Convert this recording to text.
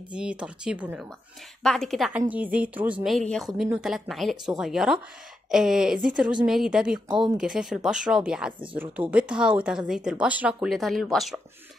ترطيب ونعومه. بعد كده عندي زيت روزماري، هاخد منه 3 معالق صغيرة. زيت الروزماري ده بيقاوم جفاف البشرة وبيعزز رطوبتها وتغذية البشرة، كل ده للبشره.